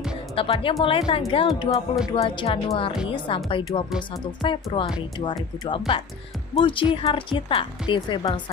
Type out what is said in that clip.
Tepatnya mulai tanggal 22 Januari sampai 21 Februari 2024. Muji Harjita, TV Bangsa